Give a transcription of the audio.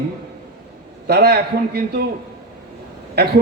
তারা এখন কিন্তু এখন।